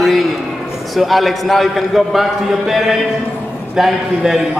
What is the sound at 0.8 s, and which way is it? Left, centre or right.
A man's voice, centre.